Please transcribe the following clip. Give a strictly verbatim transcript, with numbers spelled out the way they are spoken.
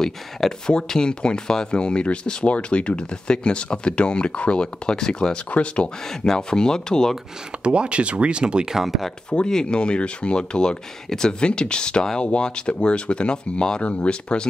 At fourteen point five millimeters, this largely due to the thickness of the domed acrylic plexiglass crystal. Now, from lug to lug, the watch is reasonably compact, forty-eight millimeters from lug to lug. It's a vintage style watch that wears with enough modern wrist presence.